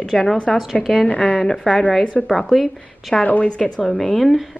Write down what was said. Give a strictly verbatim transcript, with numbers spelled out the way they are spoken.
General Tso's chicken and fried rice with broccoli. Chad always gets lo mein.